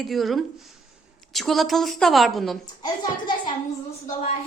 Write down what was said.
Ediyorum. Çikolatalısı da var bunun. Evet arkadaşlar, muzlusu da var.